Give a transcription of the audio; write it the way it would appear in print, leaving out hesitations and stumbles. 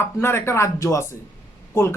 আপনার একটা রাজ্য আছে কলকাতা।